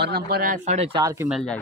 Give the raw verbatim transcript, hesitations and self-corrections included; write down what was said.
Number है, साढ़े चार की मिल जाएगी।